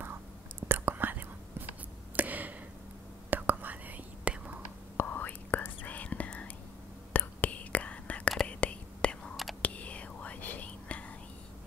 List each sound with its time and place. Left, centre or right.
0.0 s whispering: right
2.1 s a sound: right
3.3 s whispering: right
4.9 s whispering: left